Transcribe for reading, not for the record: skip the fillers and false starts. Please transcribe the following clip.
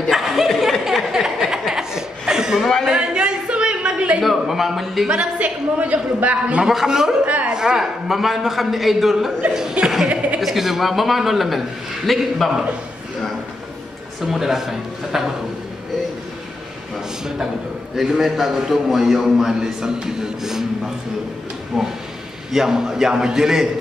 Jàpp maman léegi. Ñooñu samay mag lañu. Non maman, man léegi. Madame Seck moo ma jox lu baax lii. Ma ko xam loolu. Ah. Ah maman, ma xam ne ay dóor la. Excusez-moi maman, noonu la mel. Léegi Bamba. Waaw. Sa mot de la fin, sa tàggatoo. Waaw. Looy tàggatoo? Léegi li may tàggatoo mooy yow maa ngi lay sant di la gërëm ndax bon yaa ma jëlee.